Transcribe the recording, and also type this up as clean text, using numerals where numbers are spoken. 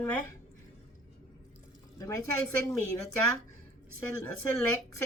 ไหม แต่ไม่ใช่เส้นหมี่นะจ๊ะ เส้นเล็ก